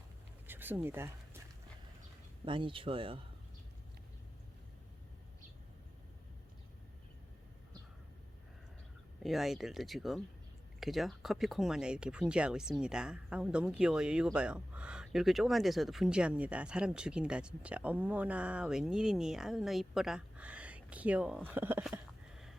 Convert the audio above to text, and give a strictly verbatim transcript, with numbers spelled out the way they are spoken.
춥습니다. 많이 추워요. 이 아이들도 지금 그죠? 커피콩 마냥 이렇게 분재하고 있습니다. 아우, 너무 귀여워요. 이거 봐요. 이렇게 조그만 데서도 분재합니다. 사람 죽인다 진짜. 어머나 웬일이니. 아유, 나 이뻐라. 귀여워.